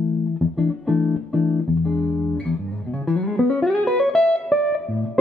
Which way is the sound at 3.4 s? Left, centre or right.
Left.